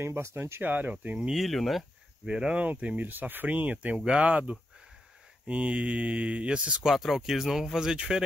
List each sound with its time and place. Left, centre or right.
0.0 s speech: right
0.6 s speech: right
1.3 s speech: centre
2.2 s speech: centre
6.9 s speech: centre